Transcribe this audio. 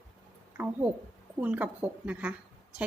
เอา 6 คูณกับ 6 นะคะ ใช้